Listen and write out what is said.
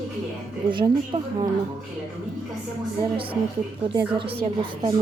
Дуже непогано. Зараз ми тут зараз я достану.